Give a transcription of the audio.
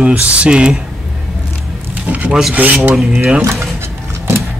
To see what's going on here.